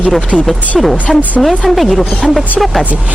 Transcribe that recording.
201호부터 207호, 3층에 301호부터 307호까지.